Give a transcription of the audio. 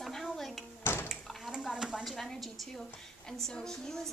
Somehow, like, Adam got a bunch of energy too, and so he was.